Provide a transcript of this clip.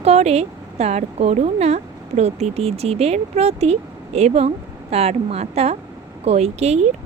করে তার করুণা প্রতিটি জীবের প্রতি এবং তার মাতা কৈকেয়ীর।